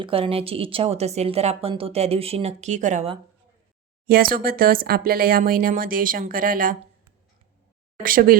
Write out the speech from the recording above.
करण्याची इच्छा होत असेल तर आपण तो त्या दिवशी नक्की करावा. यासोबतच आपल्याला या महिन्यामध्ये शंकराला लक्ष.